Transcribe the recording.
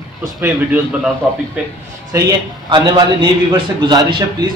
उस पर वीडियोस बनाऊँ टॉपिक पे। सही है। आने वाले नए व्यूअर्स से गुजारिश है, प्लीज़।